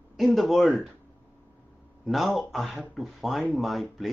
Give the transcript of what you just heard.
In the world. Now I have to find my place.